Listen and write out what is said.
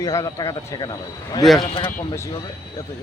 2000 টাকাতে ঠেকে না ভাই, 1000 টাকা কম বেশি হবে এত।